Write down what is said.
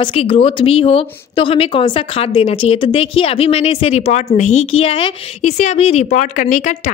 उसकी ग्रोथ भी हो, तो हमें कौन सा खाद देना चाहिए। तो देखिए अभी मैंने इसे रिपोर्ट नहीं किया है, इसे अभी रिपोर्ट करने का।